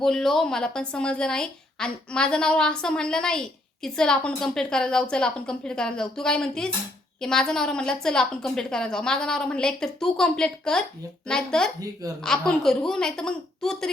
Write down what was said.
बोललो, मला पण समजलं नाही. आणि माझं नवरा असं म्हणलं नाही की चल आपण कंप्लीट करायला जाऊ, चल आपण कंप्लीट करायला जाऊ. तू काय म्हणतीस की माझा नवरा म्हणला चल आपण कंप्लीट करायला जाऊ. माझा नवरा म्हणला एकतर तू कंप्लीट कर, नाहीतर हे कर आपण करू, नाहीतर मग तू तरी.